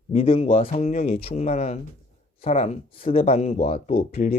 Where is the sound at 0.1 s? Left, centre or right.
Left.